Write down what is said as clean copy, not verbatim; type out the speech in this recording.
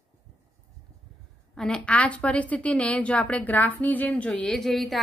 અને આ જ પરિસ્થિતિને જો આપણે ગ્રાફની જેમ જોઈએ, જેવી રીતે.